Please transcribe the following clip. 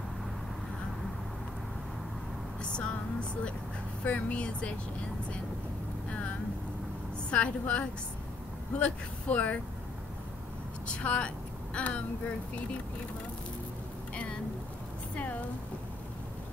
Songs look for musicians, and sidewalks look for chalk graffiti people. And so.